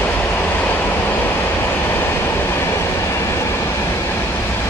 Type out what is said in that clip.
(no speech)